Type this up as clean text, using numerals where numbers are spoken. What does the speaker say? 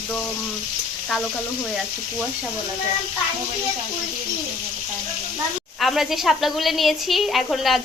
একদম কালো কালো হয়ে আছে, কুয়াশা বলা যায়। আমরা যে শাপলাগুলো নিয়েছি এখন।